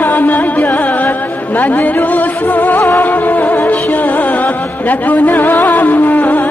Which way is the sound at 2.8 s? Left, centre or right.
Left.